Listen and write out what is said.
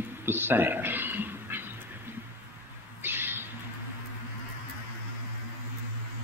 The same.